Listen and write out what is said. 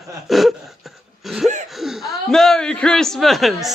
Merry Christmas!